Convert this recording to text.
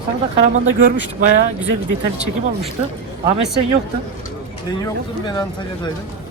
Sana da Karaman'da görmüştük. Bayağı güzel bir detaylı çekim olmuştu. Ahmet sen yoktun. Ben yoktum, ben Antalya'daydım.